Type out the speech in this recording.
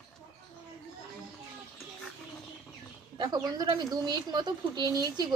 দেখো বন্ধুরা, আমি 2 মিনিট মতো ফুটিয়ে নিয়েছি।